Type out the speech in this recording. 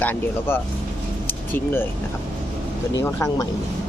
การเดียวแล้วก็ ทิ้งเลยนะครับ ตัวนี้ค่อนข้างใหม่